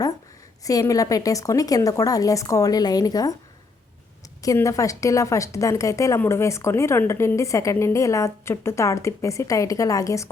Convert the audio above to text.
Same ఇలా పెట్టేసుకొని కింద కూడా అల్లేసుకోవాలి లైన్గా. కింద ఫస్ట్ ఇలా ఫస్ట్ దానికైతే ఇలా ముడి వేసుకొని రెండు నుండి సెకండ్ నుండి ఇలా చుట్టూ తాడు తిప్పేసి టైట్గా లాగేసుకో.